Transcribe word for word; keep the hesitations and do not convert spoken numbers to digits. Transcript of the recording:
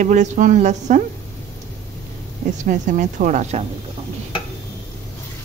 Table spoon लहसुन, इसमें से मैं थोड़ा शामिल करूँगी।